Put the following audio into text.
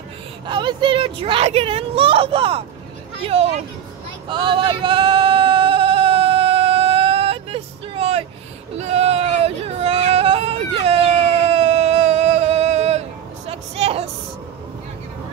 How is there a dragon in lava? Yo! Oh my god! Destroy the dragon! Success!